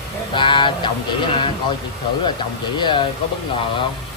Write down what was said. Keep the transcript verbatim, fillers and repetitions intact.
Ra chồng chị ha, coi chị thử là chồng chị có bất ngờ không?